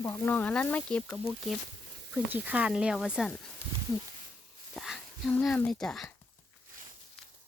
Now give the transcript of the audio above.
บอกน้องอลันมาเก็บกับโบเก็บเพิ่นขี้คร้านแล้วว่าซั่น นี่ จ้ะงามๆเลยจ้ะ